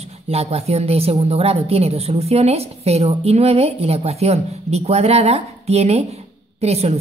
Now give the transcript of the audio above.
La ecuación de segundo grado tiene dos soluciones, 0 y 9, y la ecuación bicuadrada tiene tres soluciones.